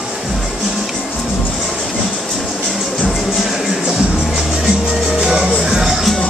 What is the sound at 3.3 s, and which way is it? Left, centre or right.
Music, centre.